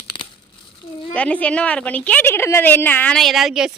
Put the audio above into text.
தர்னிஸ், என்னவா இருக்கும்? நீ கேட்டுக்கிட்டு இருந்தது என்ன? ஆனா ஏதாவது கெஸ்.